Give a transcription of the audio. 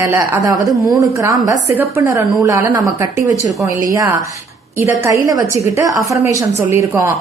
அதாவது 3 கிராம்ப சிகப்பு நிற நூலால நம்ம கட்டி வச்சிருக்கோம் இல்லையா, இத கையில வச்சுக்கிட்டு அஃபர்மேஷன் சொல்லியிருக்கோம்.